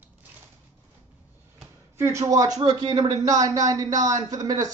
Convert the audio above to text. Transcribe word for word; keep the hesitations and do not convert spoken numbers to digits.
Future Watch rookie number to nine ninety-nine for the Minnesota.